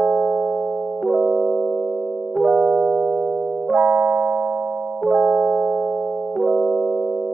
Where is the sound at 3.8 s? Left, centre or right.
Centre.